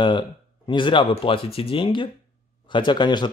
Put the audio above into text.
Не зря вы платите деньги. Хотя, конечно,